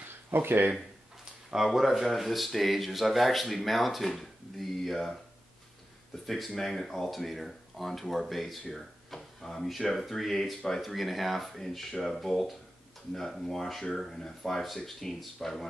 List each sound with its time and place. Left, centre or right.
0.1 s a sound: right
1.5 s speech: centre
6.2 s speech: centre